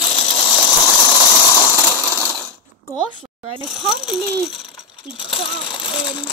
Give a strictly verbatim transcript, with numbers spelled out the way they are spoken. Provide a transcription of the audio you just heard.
Gosh, I can't believe we craft in.